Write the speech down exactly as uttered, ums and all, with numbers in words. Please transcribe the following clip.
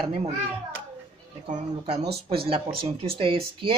Carne molida. Le colocamos pues la porción que ustedes quieran.